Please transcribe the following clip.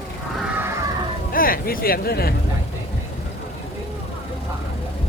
เอ้ยมีเสียงด้วยนะ